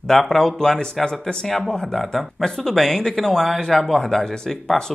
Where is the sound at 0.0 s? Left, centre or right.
Centre.